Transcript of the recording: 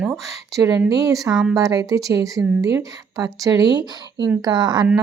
చూడండి, సాంబార్ అయితే చేసింది, పచ్చడి, ఇంకా అన్నం.